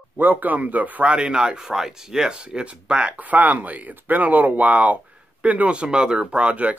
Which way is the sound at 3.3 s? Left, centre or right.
Right.